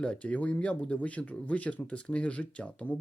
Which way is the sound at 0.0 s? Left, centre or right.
Left.